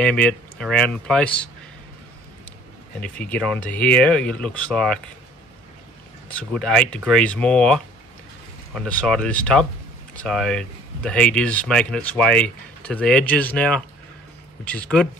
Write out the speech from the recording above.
Ambiet around the place. And if you get onto here, it looks like it's a good 8 degrees more on the side of this tub. So the heat is making its way to the edges now, which is good.